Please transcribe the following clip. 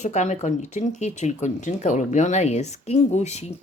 Szukamy koniczynki, czyli koniczynka ulubiona jest Kingusi.